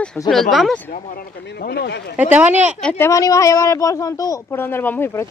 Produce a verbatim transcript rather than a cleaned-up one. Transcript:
Nos vamos. Vámonos. Estefani, Estefani, vas a llevar el bolsón tú. ¿Por dónde lo vamos a ir? Por aquí.